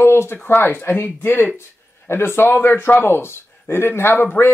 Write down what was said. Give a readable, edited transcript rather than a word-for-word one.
Souls to Christ, and he did it. And to solve their troubles. They didn't have a bridge.